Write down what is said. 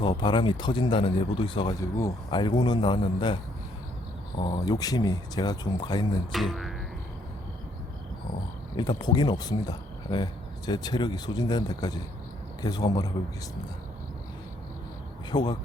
바람이 터진다는 예보도 있어가지고 알고는 나왔는데 욕심이 제가 좀 가있는지 일단 포기는 없습니다. 네, 제 체력이 소진되는 데까지 계속 한번 해보겠습니다. 효과.